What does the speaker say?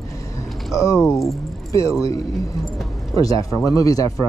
Oh, Billy. Where's that from? What movie is that from?